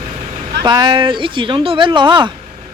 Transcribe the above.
Pais ib chim tsaus ntuj peb los.